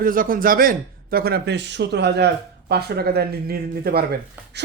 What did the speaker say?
যখন যাবেন তখন আপনি 17,500 টাকা দিয়ে নিতে পারবেন।